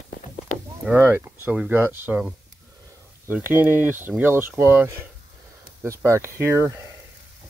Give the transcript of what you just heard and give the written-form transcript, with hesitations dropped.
All right, so we've got some zucchini, some yellow squash. This back here.